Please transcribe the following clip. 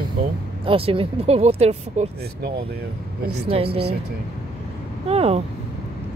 Pool. Oh, swimming pool, waterfalls. It's not on here. This is just It's not in there. the city. Oh.